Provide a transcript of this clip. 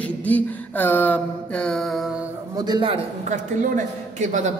Di modellare un cartellone che vada.